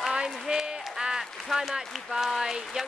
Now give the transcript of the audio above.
I'm here at Time Out Dubai Young.